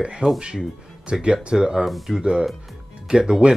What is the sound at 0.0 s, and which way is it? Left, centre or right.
Speech, right.